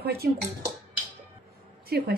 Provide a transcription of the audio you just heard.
块净骨，这块。